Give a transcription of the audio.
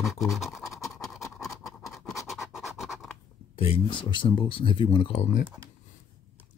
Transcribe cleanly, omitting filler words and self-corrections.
Things or symbols, if you want to call them that.